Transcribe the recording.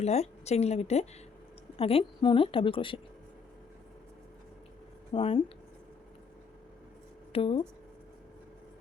செயினில் விட்டு again 3 double crochet. 1 2.